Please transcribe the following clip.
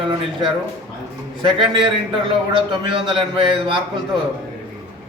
నిలిచారు. Second year ఇంటర్లో కూడా 985 మార్కులతో.